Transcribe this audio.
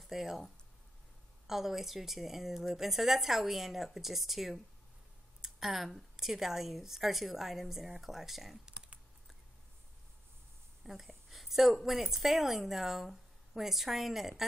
Fail all the way through to the end of the loop. And so that's how we end up with just two values or two items in our collection. Okay, so when it's failing though, when it's trying to